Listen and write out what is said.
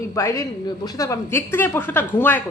বাইরে বসে থাকবো, আমি দেখতে যাই পোষ্যটা ঘুমায়।